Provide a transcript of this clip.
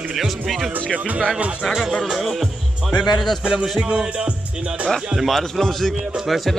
Skal vi lave sådan en video? Skal jeg filme dig, hvor du snakker om, hvad du laver? Hvem er det, der spiller musik nu? Det er mig, der spiller musik. Må jeg sætte